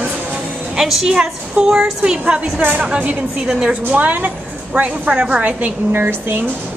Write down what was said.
And she has 4 sweet puppies with her. I don't know if you can see them. There's one right in front of her, I think, nursing.